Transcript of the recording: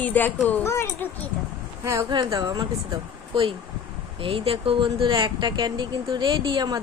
দেখো। হ্যাঁ, ওখানে দাও, আমার কাছে দাও। কই? এই দেখো বন্ধুরা, একটা ক্যান্ডি কিন্তু রেডি আমাদের।